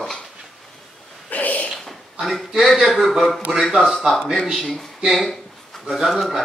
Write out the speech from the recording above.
आनी ते जे बरयता स्थापने विशीं तें गजानन.